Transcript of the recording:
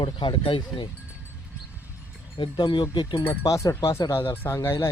खाड काहीच नाही. एकदम योग्य किंमत 65-65 हजार सांगायला.